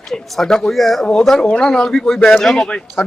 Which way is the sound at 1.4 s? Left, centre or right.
Centre.